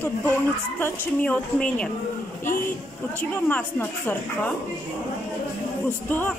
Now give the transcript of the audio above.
От болницата, че ми я отменят. И отивам аз на църква, гостувах.